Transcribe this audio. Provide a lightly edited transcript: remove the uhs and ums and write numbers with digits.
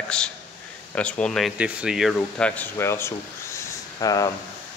And it's 190 for the year road tax as well. So.